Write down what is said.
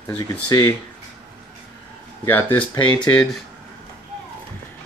As you can see, got this painted.